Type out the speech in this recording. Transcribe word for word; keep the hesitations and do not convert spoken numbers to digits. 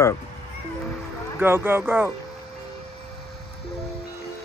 Up. Go, go, go.